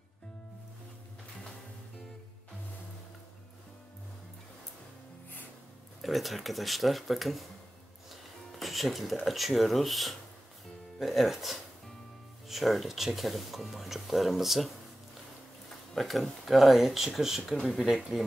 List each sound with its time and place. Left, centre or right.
6.0 s speech: centre
8.5 s music: centre
9.2 s speech: centre
15.9 s speech: centre